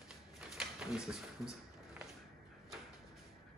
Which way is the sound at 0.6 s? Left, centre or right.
Centre.